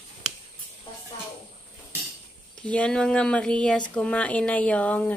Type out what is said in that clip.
Pasaw. Yan mga Marias, kumain na yung